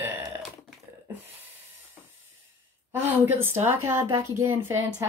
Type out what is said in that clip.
Oh, we got the star card back again. Fantastic.